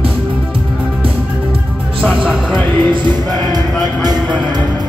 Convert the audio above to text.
Such a crazy band like my friend.